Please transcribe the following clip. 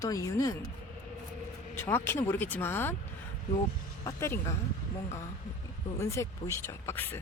이유는 정확히는 모르겠지만 요 배터리인가 뭔가 요 은색 보이시죠? 박스.